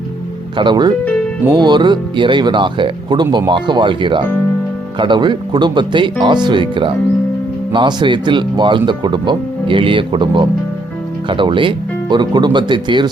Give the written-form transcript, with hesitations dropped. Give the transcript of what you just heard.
கடவுள் மூவொரு இறைவனாக குடும்பமாக வாழ்கிறார். கடவுள் குடும்பத்தை ஆசீர்வதிக்கிறார். நாசரேத்தில் வாழ்ந்த குடும்பம் எளிய குடும்பம். கடவுளே ஒரு குடும்பத்தை தேர்வு.